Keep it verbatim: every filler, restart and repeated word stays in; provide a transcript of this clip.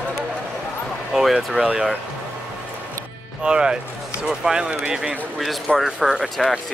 Oh wait, that's a Ralliart. Alright, so we're finally leaving. We just parted for a taxi.